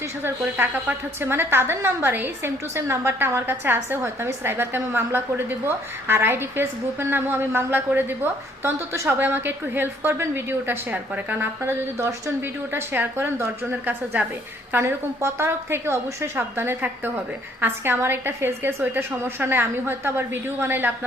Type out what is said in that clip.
হাজার করে টাকা পাঠাচ্ছে, মানে তাদের নাম্বারেই same to same নাম্বারটা আমার কাছে আছে। হয়তো আমি সাইবার ক্রাইমে মামলা করে দিব, আর আইডি ফেস গ্রুপের নামেও আমি মামলা করে দিব। তো অন্তত সবাই আমাকে একটু হেল্প করবেন ভিডিওটা শেয়ার করে, কারণ আপনারা যদি 10 জন ভিডিওটা শেয়ার করেন 10 জনের কাছে যাবে। কারণ এরকম প্রতারক থেকে অবশ্যই সাবধানে থাকতে হবে। আজকে আমার একটা ফেস গেছে, ওইটা সমস্যা নয়, আমি হয়তো আবার ভিডিও বানাইলে আপনার।